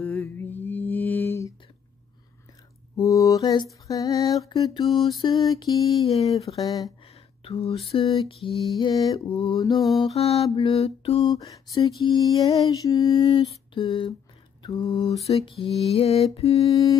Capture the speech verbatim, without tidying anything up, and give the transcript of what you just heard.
Huit. Au reste, frères, que tout ce qui est vrai, tout ce qui est honorable, tout ce qui est juste, tout ce qui est pur,